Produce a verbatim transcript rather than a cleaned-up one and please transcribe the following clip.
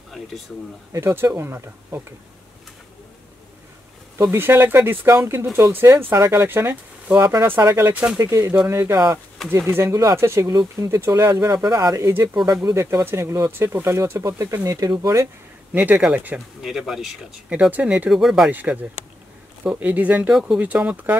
আর এটা হচ্ছে ওড়না। এটা হচ্ছে ওড়নাটা। ওকে, তো বিশাল একটা ডিসকাউন্ট কিন্তু চলছে সারা কালেকশনে। তো আপনারা সারা কালেকশন থেকে এই ধরনের যে ডিজাইনগুলো আছে সেগুলো কিনতে চলে আসবেন আপনারা। আর এই যে প্রোডাক্টগুলো দেখতে পাচ্ছেন এগুলো হচ্ছে টোটালি হচ্ছে প্রত্যেকটা নেটের উপরে নেটের কালেকশন। নেটে বারিশ কাজ। এটা হচ্ছে নেটের উপর বারিশ কাজের। তো এই ডিজাইনটাও খুবই চমৎকার।